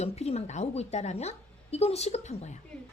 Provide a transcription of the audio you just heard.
연필이 막 나오고 있다라면 이거는 시급한 거야.